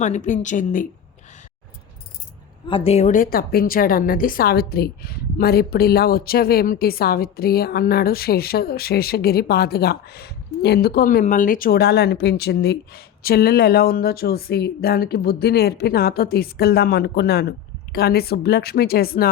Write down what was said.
అనిపించింది. ఆ దేవుడే తప్పించాడన్నది సావిత్రి. మరి ఇప్పుడు ఇలా వచ్చావేమిటి సావిత్రి అన్నాడు శేషగిరి బాధగా. ఎందుకో మిమ్మల్ని చూడాలనిపించింది. చెల్లెలు ఎలా ఉందో చూసి దానికి బుద్ధి నేర్పి నాతో తీసుకెళ్దాం అనుకున్నాను. కానీ సుబ్బలక్ష్మి చేసిన